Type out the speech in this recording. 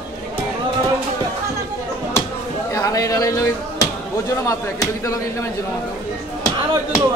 হালাই ডালাই লগে বোঝো না মাত্র কিন্তু কিতা লগে ইল্লা মানছো না।